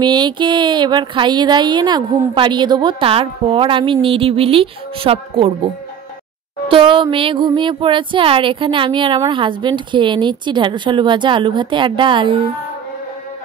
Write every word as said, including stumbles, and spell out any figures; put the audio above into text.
মেয়েকে এবার খাইয়ে দাইয়ে না ঘুম পাড়িয়ে দেবো, তারপর আমি নিরিবিলি সব করব। তো মেয়ে ঘুমিয়ে পড়েছে, আর এখানে আমি আর আমার হাজবেন্ড খেয়ে নিচ্ছি ঢেঁড়স আলু ভাজা, আলু ভাতে আর ডাল।